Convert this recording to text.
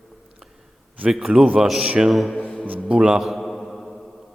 Wykluwasz się w bólach.